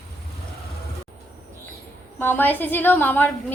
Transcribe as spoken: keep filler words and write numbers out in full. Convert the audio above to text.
মামা এসেছিল, মামার।